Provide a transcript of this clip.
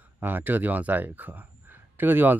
啊，这个地方栽一棵，这个地方。